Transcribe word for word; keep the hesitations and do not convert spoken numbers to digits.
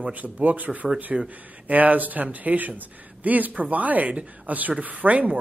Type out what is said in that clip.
Which the books refer to as temptations. These provide a sort of framework.